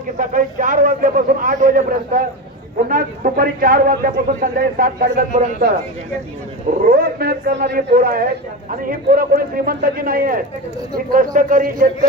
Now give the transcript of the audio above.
की सकाळी 4 वाजल्यापासून 8 वाजेपर्यंत, पुन्हा दुपारी 4 वाजल्यापासून संध्याकाळी 7, 7:30 पर्यंत रोज मेहनत करणारी ही पोरं आहेत. आणि ही पोरं कोणी श्रीमंताची नाही आहेत, ही कष्टकरी शेतकरी.